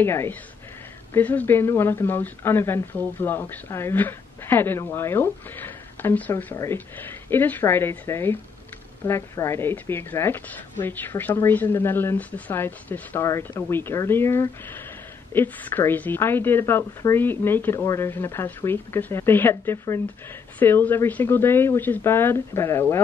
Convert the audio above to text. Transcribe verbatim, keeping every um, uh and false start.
Hey guys, this has been one of the most uneventful vlogs I've had in a while. I'm so sorry. It is Friday today, Black Friday to be exact, which for some reason the Netherlands decides to start a week earlier. It's crazy. I did about three Naked orders in the past week because they had different sales every single day, which is bad. But uh, well.